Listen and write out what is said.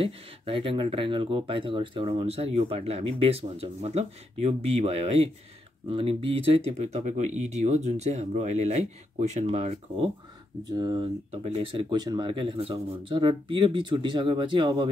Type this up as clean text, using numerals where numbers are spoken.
Right angle ट्रायङ्गलको Pythagoras theorem अनुसार यो पार्टलाई हामी base भन्छौँ, मतलब यो बी भयो है। अनि बी चाहिँ त्यो तपाईँको इडी हो, जुन चाहिँ हाम्रो अहिलेलाई क्वेसन मार्क हो। तपाईँले यसरी क्वेसन मार्कै लेख्न सक्नुहुन्छ। र पी र बी छुटिसकेपछि अब।